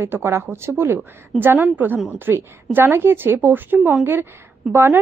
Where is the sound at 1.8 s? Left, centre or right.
Right.